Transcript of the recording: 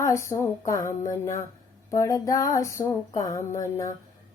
શું કામના, પડદા શું કામના?